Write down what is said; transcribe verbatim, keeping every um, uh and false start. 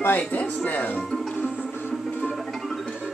Buy this now.